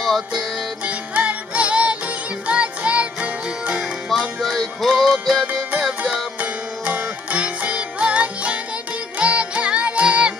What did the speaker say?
Një përkëdheli faqe dur. Ma mbloj kokën me flamur. Me shqiponjën e dy krenare.